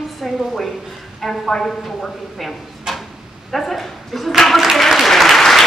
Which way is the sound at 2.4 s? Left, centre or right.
Centre.